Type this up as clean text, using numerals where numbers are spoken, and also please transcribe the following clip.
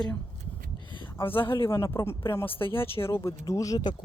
А взагалі вона прямо стояча і робить дуже таку.